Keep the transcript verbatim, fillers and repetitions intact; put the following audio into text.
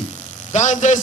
Ganze.